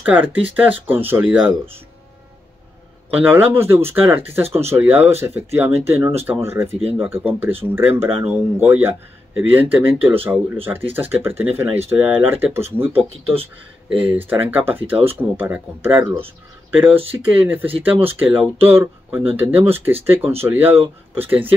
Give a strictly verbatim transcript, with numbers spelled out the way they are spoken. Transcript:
Busca artistas consolidados. Cuando hablamos de buscar artistas consolidados, efectivamente no nos estamos refiriendo a que compres un Rembrandt o un Goya. Evidentemente los, los artistas que pertenecen a la historia del arte, pues muy poquitos eh, estarán capacitados como para comprarlos. Pero sí que necesitamos que el autor, cuando entendemos que esté consolidado, pues que en